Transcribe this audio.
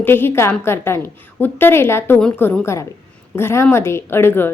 कोणतेही काम करताना उत्तरेला तोंड करून करावे. घरामध्ये अडगळ.